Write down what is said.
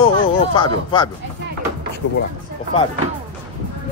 Ô, Fábio, Fábio. Acho que eu vou lá. Ô, Fábio.